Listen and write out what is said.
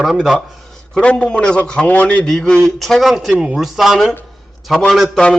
합니다. 그런 부분에서 강원이 리그 최강팀 울산을 잡아냈다는.